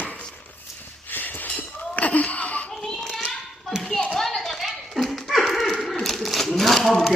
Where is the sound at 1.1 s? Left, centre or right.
Left.